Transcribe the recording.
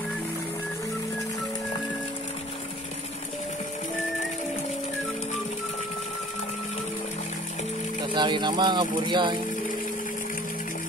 Sasari nama ngaburia.